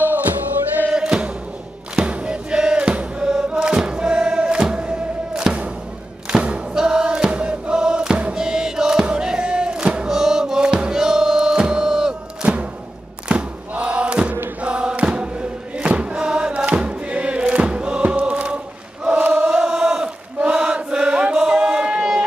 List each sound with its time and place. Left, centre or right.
0.9 s music: centre
3.4 s choir: centre
6.4 s music: centre
13.7 s chant: right
14.6 s choir: centre
15.0 s music: centre
19.1 s chant: right
19.4 s chant: centre